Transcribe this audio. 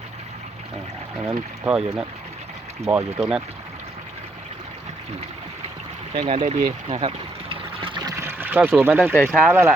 อันนั้นท่ออยู่นั้น บ่ออยู่ตรงนั้น ใช้งานได้ดีนะครับ ก็สูบมาตั้งแต่เช้าแล้วล่ะ